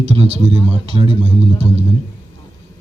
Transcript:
నుంచి మీరే మాట్లాడి మహిమను పొందమని.